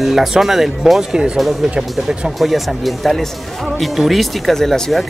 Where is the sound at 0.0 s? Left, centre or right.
Centre.